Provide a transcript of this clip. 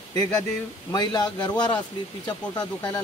एखादी महिला गरवार असली, तिच्या पोटात दुखायला.